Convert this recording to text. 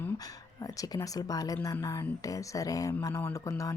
Chicken అసలు బాగాలేదు నాన్న అంటే సరే మనం వండుకుందాం.